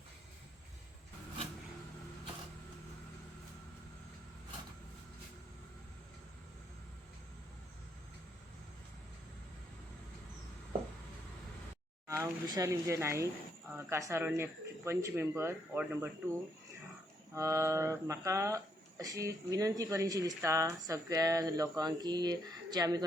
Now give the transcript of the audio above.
हांव वृषाली विजय नाईक, कासारवर्णे पंच member, ward number 2. म्हाका अशी विनंती करीनशी दिसता सगळ्या लोकांक की जे आमी.